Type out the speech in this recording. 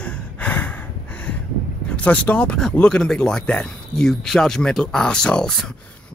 So stop looking at me like that, you judgmental assholes.